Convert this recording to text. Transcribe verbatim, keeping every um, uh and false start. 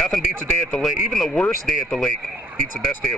Nothing beats a day at the lake. Even the worst day at the lake beats the best day at